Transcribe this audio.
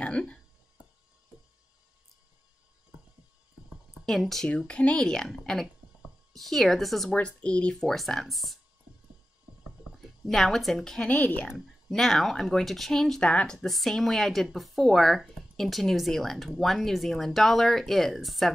Into Canadian. And here, this is worth 84 cents. Now it's in Canadian. Now I'm going to change that the same way I did before into New Zealand. 1 New Zealand dollar is